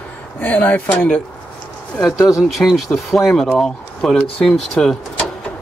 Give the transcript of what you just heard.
And I find it doesn't change the flame at all, but it seems to